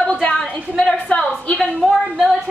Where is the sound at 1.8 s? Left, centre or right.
Centre.